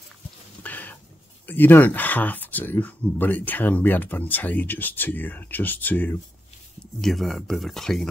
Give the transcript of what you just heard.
You don't have to, but it can be advantageous to you just to give a bit of a clean.